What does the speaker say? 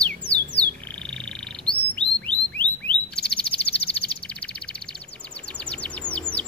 (no speech)